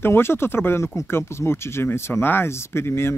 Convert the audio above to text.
Então hoje eu estou trabalhando com campos multidimensionais,